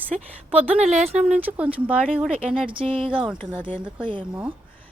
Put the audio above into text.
పొద్దున్న లేచినప్పటి నుంచి కొంచెం బాడీ కూడా ఎనర్జీగా ఉంటుంది, అది ఎందుకో ఏమో.